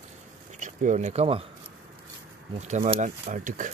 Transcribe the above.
Küçük bir örnek ama muhtemelen artık.